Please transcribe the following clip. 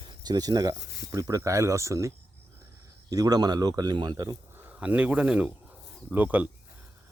చిన్న చిన్నగా ఇప్పుడిప్పుడే కాయలు కాస్తుంది. ఇది కూడా మన లోకల్ నిమ్మ అంటారు. అన్నీ కూడా నేను లోకల్.